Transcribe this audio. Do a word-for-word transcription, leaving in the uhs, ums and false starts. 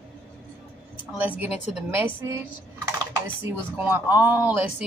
Let's get into the message. Let's see what's going on. Let's see.